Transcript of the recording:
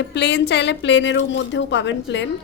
Plane চাইলে প্লেনেরও মধ্যেও পাবেন প্লেন।